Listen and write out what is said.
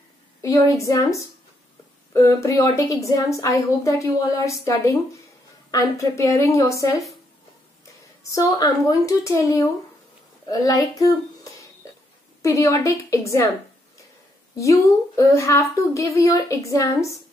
Your exams, periodic exams. I hope that you all are studying and preparing yourself. So I'm going to tell you periodic exam. You have to give your exams.